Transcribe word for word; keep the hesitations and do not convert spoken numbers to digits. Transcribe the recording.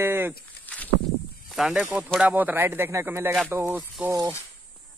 Sunday को थोड़ा बहुत राइड देखने को मिलेगा, तो उसको।